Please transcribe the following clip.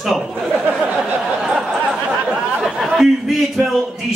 Stal. U weet wel, die